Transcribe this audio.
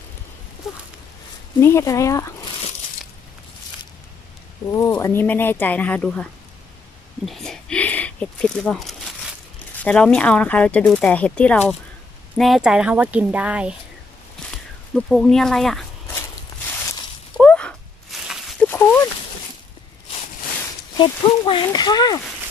นี่เห็ดอะไรอะ โอ้อันนี้ไม่แน่ใจนะคะ ดูค่ะ เห็ดพิษหรือเปล่า แต่เราไม่เอานะคะ เราจะดูแต่เห็ดที่เรา แน่ใจนะคะว่ากินได้ ดูโพงนี้อะไรอะ โอ้ ทุกคน เห็ดผึ้งหวานค่ะ